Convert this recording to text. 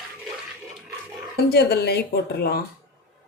கொஞ்சம் அதில் நெய் போட்டுடலாம்.